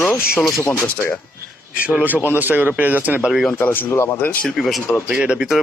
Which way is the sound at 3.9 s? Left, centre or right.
Left.